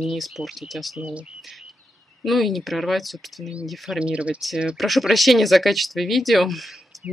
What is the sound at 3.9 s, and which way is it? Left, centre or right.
Speech, centre.